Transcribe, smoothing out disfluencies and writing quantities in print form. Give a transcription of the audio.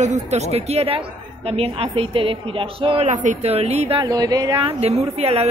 Productos que quieras, también aceite de girasol, aceite de oliva, aloe vera de Murcia, la